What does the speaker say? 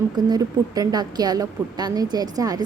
നമുക്കിന്നൊരു പുട്ടുണ്ടാക്കിയാലോ? പുട്ടാന്ന് വിചാരിച്ചാൽ ആരും